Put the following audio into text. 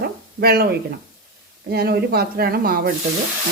വെള്ളം ഒഴിക്കണം. ഞാൻ ഒരു പാത്രമാണ് മാവെടുത്തത്.